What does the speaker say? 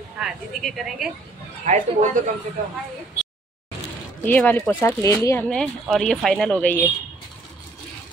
हाँ दीदी के करेंगे। हाय तो बोल दो कम से कम। ये वाली पोशाक ले ली हमने और ये फाइनल हो गई है।